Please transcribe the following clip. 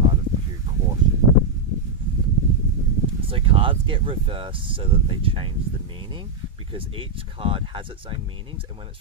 Card of pure caution. So cards get reversed so that they change the meaning, because each card has its own meanings, and when it's